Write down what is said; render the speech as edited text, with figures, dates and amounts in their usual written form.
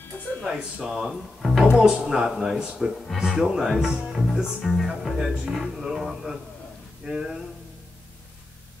That's a nice song. Almost not nice, but still nice. It's kind of edgy, a little on the, yeah.